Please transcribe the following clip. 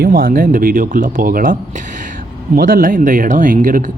வாங்க இந்த வீடியோக்குள்ளே போகலாம். முதல்ல இந்த இடம் எங்கே இருக்குது?